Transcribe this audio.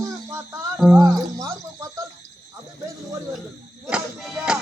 பார்த்தால், என் மார்பை பார்த்தால் அப்படியே பேருந்து ஓடி வருது.